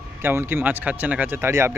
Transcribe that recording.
কেমন কি মাছ খাচ্ছে না খাচ্ছে তারই আপডেট।